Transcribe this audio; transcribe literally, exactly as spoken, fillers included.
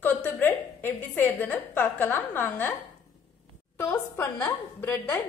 கொத்து பிரெட் எப்படி செய்யறதுன்னு பார்க்கலாம் வாங்க. டோஸ்ட் பண்ண பிரெட்டை.